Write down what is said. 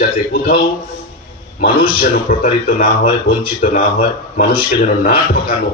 যাতে কোথাও মানুষ যেন প্রতারিত না হয়, বঞ্চিত না হয়, মানুষকে যেন না ঠকানো।